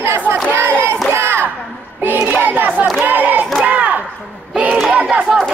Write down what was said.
Sociales ya! ¡Viviendas sociales ya! ¡Viviendas sociales!